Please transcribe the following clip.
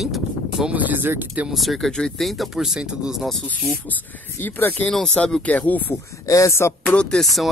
Vamos dizer que temos cerca de 80% dos nossos rufos. E para quem não sabe o que é rufo, é essa proteção.